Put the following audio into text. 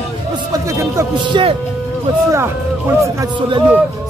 Yo sispann trete nou tankou chen. Jodi a, politisyen tradisyonèl yo.